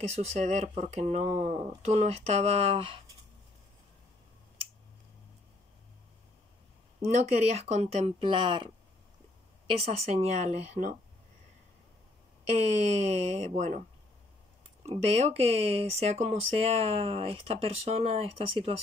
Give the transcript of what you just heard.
Que suceder porque no, tú no estabas, no querías contemplar esas señales, ¿no? Bueno, veo que sea como sea esta persona, esta situación,